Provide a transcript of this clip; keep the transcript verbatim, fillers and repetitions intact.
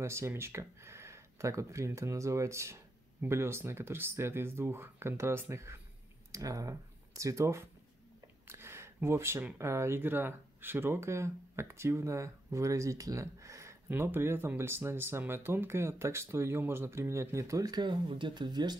Семечко. Так вот принято называть блесны, которые состоят из двух контрастных а, цветов. В общем, а, игра широкая, активная, выразительная. Но при этом блесна не самая тонкая, так что ее можно применять не только где-то в верхней